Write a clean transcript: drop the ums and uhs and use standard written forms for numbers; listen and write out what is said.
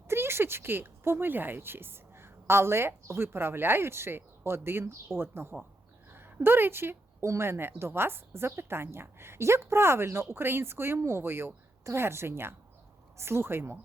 Трішечки помиляючись, але виправляючи один одного. До речі, у мене до вас запитання. Як правильно українською мовою твердження? Слухаймо.